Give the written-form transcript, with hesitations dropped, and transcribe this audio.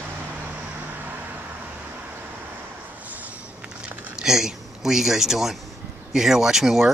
Hey, what are you guys doing? You here to watch me work?